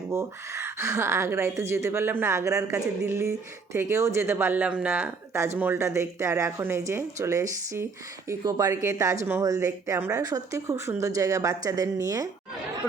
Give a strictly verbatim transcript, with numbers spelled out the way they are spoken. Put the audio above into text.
আগ্রায় তো যেতে পারলাম না, আগ্রার কাছে দিল্লি থেকেও যেতে পারলাম না তাজমহলটা দেখতে। আর এখন এই যে চলে এসেছি ইকো পার্কে তাজমহল দেখতে। আমরা সত্যি খুব সুন্দর জায়গা বাচ্চাদের নিয়ে।